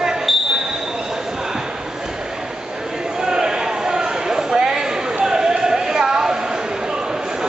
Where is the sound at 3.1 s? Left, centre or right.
Centre.